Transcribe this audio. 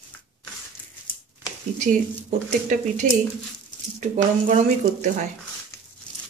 পিঠে, প্রত্যেকটা পিঠেই একটু গরম গরমই করতে হয়।